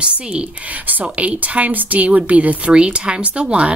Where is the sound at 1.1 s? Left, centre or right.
Right.